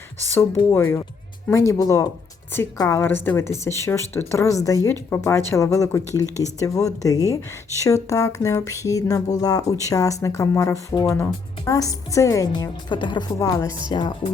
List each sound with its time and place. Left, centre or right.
0.7 s speech: centre